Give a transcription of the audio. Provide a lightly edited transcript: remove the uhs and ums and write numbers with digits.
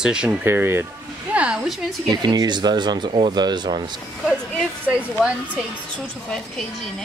Transition period. Yeah, which means you can use those ones or those ones. Because if size 1 takes 2 to 5 kg,